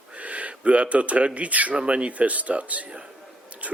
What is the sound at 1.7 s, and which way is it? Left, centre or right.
Speech, right.